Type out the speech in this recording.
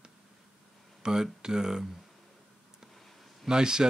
But nice.